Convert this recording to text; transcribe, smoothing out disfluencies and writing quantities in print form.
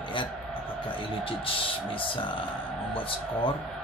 Lihat apakah Ilicic bisa membuat skor.